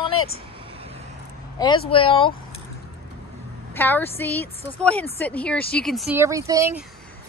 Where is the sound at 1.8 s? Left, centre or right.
Centre.